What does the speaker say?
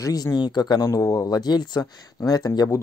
Жизни, как оно нового владельца. Но на этом я буду.